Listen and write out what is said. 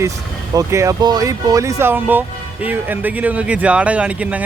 Okay, അപ്പോൾ ഈ police ആവുമ്പോൾ ഈ എന്തെങ്കിലും നിങ്ങൾക്ക് ജാട കാണിക്കുന്ന.